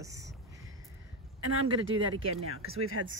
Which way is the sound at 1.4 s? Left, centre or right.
Right.